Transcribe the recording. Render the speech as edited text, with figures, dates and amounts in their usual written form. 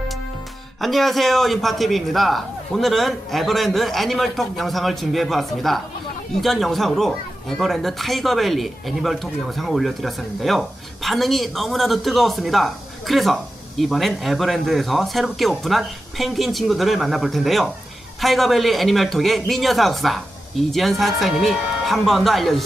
안녕하세요, 인파TV입니다. 오늘은 에버랜드 애니멀톡 영상을 준비해보았습니다. 이전 영상으로 에버랜드 타이거밸리 애니멀톡 영상을 올려드렸었는데요. 반응이 너무나도 뜨거웠습니다. 그래서 이번엔 에버랜드에서 새롭게 오픈한 펭귄 친구들을 만나볼 텐데요. 타이거밸리 애니멀톡의 미녀 사육사 이지연 사육사님이 한 번 더 알려주실